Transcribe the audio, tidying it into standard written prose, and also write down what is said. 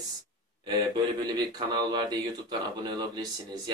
Böyle böyle bir kanal var diye YouTube'dan abone olabilirsiniz.